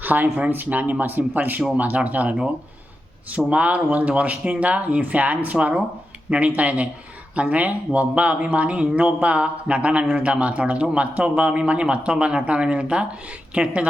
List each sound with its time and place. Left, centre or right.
0.0 s speech: right